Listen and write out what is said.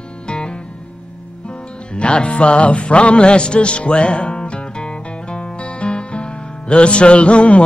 Not far from Leicester Square, the saloon.